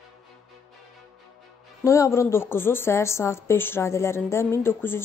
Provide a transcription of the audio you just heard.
Noyabrın 9-u səhər saat 5 radələrində 1900.